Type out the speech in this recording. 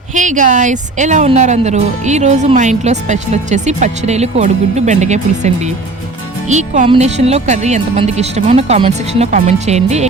Hey guys, ఎలా ఉన్నారు అందరూ? ఈరోజు మా ఇంట్లో స్పెషల్ వచ్చేసి పచ్చిరొయ్యలు, కోడిగుడ్డు, బెండకాయ పులుసు అండి. ఈ కాంబినేషన్లో కర్రీ ఎంతమందికి ఇష్టమో నా కామెంట్ సెక్షన్లో కామెంట్ చేయండి.